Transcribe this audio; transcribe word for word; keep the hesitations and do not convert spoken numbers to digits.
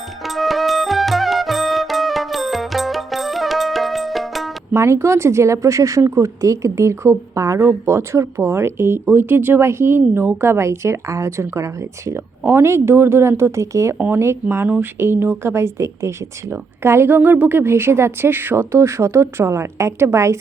মানিকগঞ্জ জেলা প্রশাসন কর্তৃক দীর্ঘ বারো বছর পর এই ঐতিহ্যবাহী নৌকা বাইচের আয়োজন করা হয়েছিল। অনেক দূর দূরান্ত থেকে অনেক মানুষ এই নৌকা বাইচ দেখতে এসেছিল। কালীগঙ্গার বুকে ভেসে যাচ্ছে শত শত ট্রলার। একটা বাইচ।